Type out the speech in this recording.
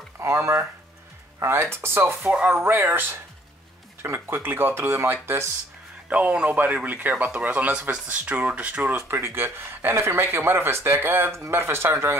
Armor. Alright, so for our rares, just gonna quickly go through them like this. Don't nobody really care about the rares unless if it's Destrudo. Destrudo is pretty good. And if you're making a Metaphys deck, Metaphys Tyrant Dragon.